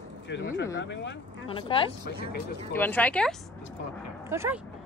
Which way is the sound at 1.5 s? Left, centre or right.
Centre.